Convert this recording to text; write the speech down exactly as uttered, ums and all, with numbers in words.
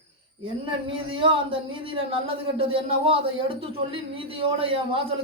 என்ன நீதியோ அந்த நீதியில நல்லது கெட்டது என்னவோ அதை எடுத்து சொல்லி நீதியோட என் வாசலுக்கு.